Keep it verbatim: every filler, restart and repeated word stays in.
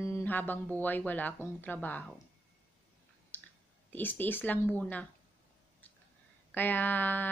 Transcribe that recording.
Habang buhay wala akong trabaho. Tiis-tiis lang muna. Kaya.